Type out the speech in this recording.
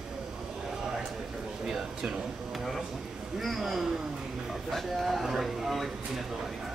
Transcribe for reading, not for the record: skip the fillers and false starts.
We have 2 and 1.